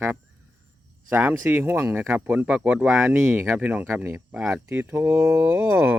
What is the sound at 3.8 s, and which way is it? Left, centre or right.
Speech, right.